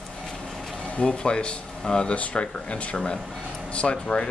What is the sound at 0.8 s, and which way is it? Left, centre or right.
Speech, left.